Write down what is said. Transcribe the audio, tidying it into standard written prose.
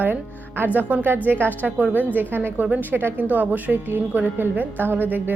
আর যখনকার যে কাজটা করবেন, যেখানে করবেন সেটা কিন্তু অবশ্যই ক্লিন করে ফেলবেন, তাহলে দেখবেন।